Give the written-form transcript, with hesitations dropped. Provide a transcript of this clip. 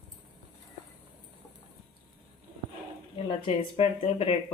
ఇలా చేసి పెడితే.